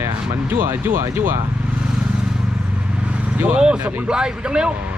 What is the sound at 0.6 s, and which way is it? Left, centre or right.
Speech, right.